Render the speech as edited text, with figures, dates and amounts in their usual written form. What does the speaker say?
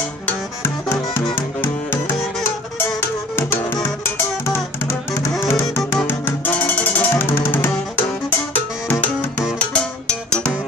(no speech)